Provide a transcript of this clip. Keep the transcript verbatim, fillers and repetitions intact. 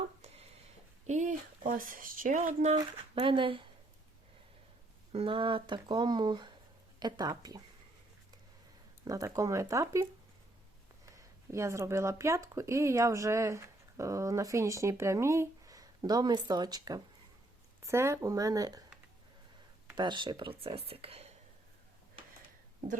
І ось ще одна в мене на такому етапі. На такому етапі я зробила п'ятку, і я вже на фінішній прямій до мисочка. Це у мене перший процесик.